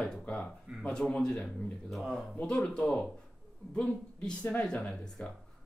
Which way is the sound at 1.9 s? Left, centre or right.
Centre.